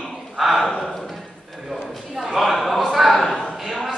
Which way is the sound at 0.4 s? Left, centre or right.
Centre.